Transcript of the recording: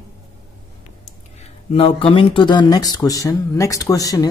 Now coming to the next question. Next question